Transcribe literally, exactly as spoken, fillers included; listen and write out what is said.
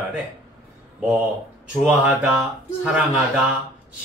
아래 뭐 좋아하다, 사랑하다,